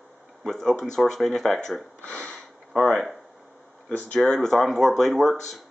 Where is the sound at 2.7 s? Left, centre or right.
Centre.